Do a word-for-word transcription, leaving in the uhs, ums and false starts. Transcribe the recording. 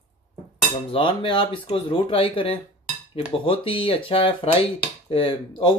रमज़ान में आप इसको ज़रूर ट्राई करें, ये बहुत ही अच्छा है। फ्राई।